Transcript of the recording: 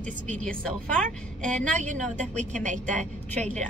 This video so far. Now you know that we can make the trailer.